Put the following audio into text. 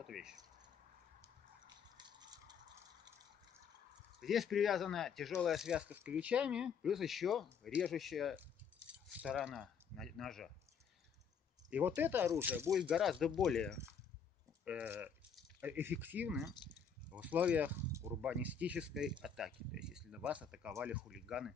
Вещь. Здесь привязана тяжелая связка с ключами, плюс еще режущая сторона ножа. И вот это оружие будет гораздо более эффективным в условиях урбанистической атаки. То есть, если на вас атаковали хулиганы.